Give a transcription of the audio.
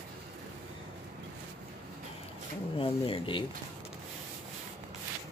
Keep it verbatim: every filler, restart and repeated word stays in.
Somewhere around there, Dave.